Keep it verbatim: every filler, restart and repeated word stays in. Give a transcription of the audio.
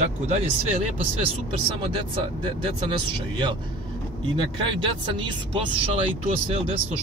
Tako dalje, sve je lijepo, sve je super, samo deca, de, deca ne slušaju, jel? I na kraju deca nisu poslušala i to se, jel, desilo.